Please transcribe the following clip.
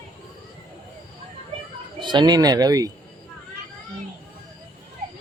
શનિ ને રવિ.